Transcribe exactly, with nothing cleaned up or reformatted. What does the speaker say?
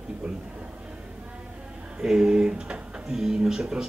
Y político. Eh, y nosotros.